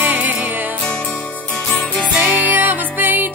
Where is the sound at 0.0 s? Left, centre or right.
Right.